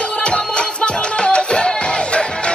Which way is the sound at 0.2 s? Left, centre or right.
Left.